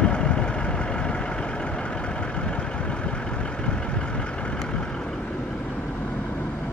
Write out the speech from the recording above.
(no speech)